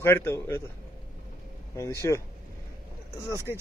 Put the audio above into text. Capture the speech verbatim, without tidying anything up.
Харь-то это. Он еще заскочил.